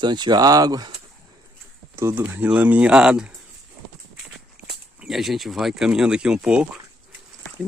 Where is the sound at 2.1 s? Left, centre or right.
Right.